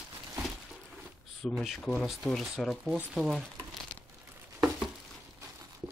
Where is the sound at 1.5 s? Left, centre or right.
Centre.